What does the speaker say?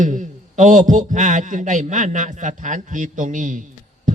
โตผู้ข้าจึงได้มา ณ สถานที่ตรงนี้ เ